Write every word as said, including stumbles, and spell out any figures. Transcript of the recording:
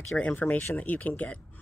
Accurate information that you can get.